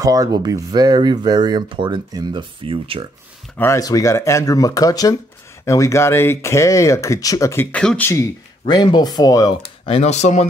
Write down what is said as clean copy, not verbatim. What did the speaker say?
Card will be very, very important in the future. All right, so we got an Andrew McCutchen, and we got a Kikuchi rainbow foil. I know someone